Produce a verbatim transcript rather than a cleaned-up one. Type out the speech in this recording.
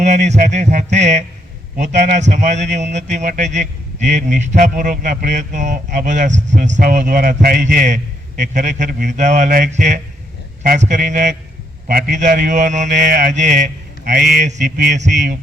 ની સાથે સાથે પોતાના સમાજની ઉન્નતિ માટે જે જે નિષ્ઠાપૂર્વકના પ્રયત્નો આ બધા સંસ્થાઓ દ્વારા થાય છે, એ ખરેખર બિરદાવવા લાયક છે. ખાસ કરીને પાટીદાર યુવાનોને આજે આઈએએસ, જીપીએસસી.